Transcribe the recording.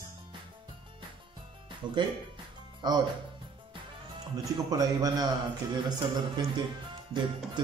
¿Ok? Ahora, los chicos por ahí van a querer hacer de repente de